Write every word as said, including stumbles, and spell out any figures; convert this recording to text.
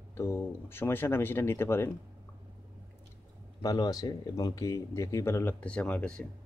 তো সমস্যা না, মেশিনটা নিতে পারেন, ভালো আছে এবং কি দেখেই ভালো লাগতেছে আমার কাছে।